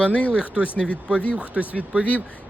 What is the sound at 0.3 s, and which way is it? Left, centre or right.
Speech, right.